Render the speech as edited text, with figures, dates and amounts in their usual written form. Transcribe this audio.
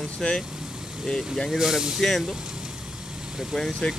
Entonces, y han ido reduciendo. Recuerden.